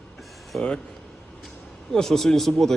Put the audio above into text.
Так. Ну що, сьогодні субота.